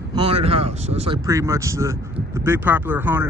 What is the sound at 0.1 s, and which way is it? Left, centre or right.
Speech, right.